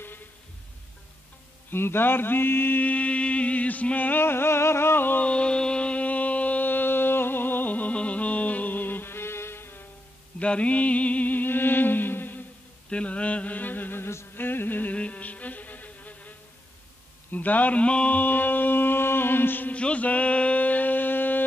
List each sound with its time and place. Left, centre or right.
1.7 s mantra: left
2.8 s mantra: left
4.2 s music: left
5.2 s a sound: left
10.4 s music: left
12.9 s music: left
15.0 s music: left
17.3 s a sound: left
18.1 s mantra: left
19.7 s a sound: left